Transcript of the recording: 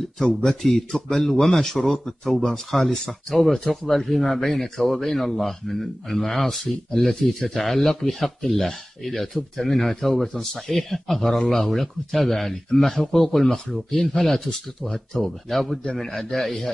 توبتي تقبل؟ وما شروط التوبة الخالصة؟ التوبة تقبل فيما بينك وبين الله من المعاصي التي تتعلق بحق الله، إذا تبت منها توبة صحيحة غفر الله لك وتاب عليك. أما حقوق المخلوقين فلا تسقطها التوبة، لا بد من أدائها.